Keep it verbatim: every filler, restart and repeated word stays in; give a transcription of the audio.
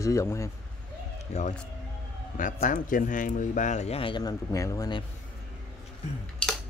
Sử dụng ha. Rồi mã tám trên hai mươi ba là giá hai trăm năm mươi ngàn luôn anh em.